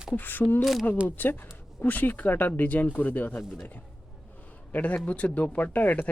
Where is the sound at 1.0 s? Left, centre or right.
Left.